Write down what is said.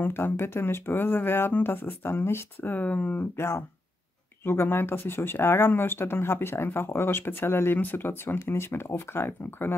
Dann bitte nicht böse werden. Das ist dann nicht, ja, so gemeint, dass ich euch ärgern möchte. Dann habe ich einfach eure spezielle Lebenssituation hier nicht mit aufgreifen können.